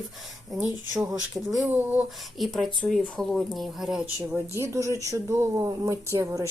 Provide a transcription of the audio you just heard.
Нічого шкідливого, і працює в холодній, і в гарячій воді дуже чудово, миттєво.